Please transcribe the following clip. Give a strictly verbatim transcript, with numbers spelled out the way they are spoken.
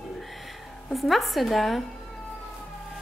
Was machst du da?